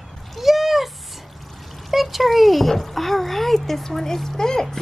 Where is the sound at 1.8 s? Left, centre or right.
Centre.